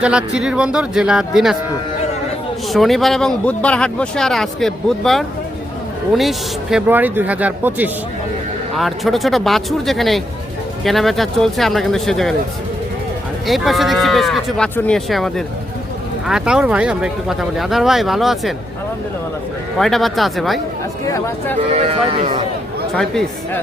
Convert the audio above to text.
জেলা চিরিরবন্দর, জেলা দিনাজপুর। শনিবার এবং বুধবার হাট বসে, আর আজকে বুধবার 19 ফেব্রুয়ারি 2025। আর ছোট ছোট বাছুর যেখানে কেনাবেচা চলছে আমরা কিন্তু সে জায়গায় দেখছি। আর এই পাশে দেখছি বেশ কিছু বাছুর নিয়ে এসে আমাদের আতাউর ভাই, আমরা একটু কথা বলি। আতাউর ভাই, ভালো আছেন? আলহামদুলিল্লাহ ভালো আছি। কয়টা বাচ্চা আছে ভাই? আজকে বাচ্চা আছে 6 পিস। 6 পিস।